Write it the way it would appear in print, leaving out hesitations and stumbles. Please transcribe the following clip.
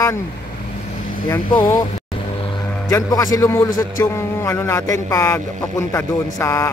Ayan po, oh. Diyan po kasi lumulusot yung ano natin pag papunta doon sa